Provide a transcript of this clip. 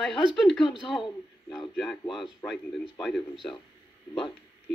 My husband comes home. Now, Jack was frightened in spite of himself, but he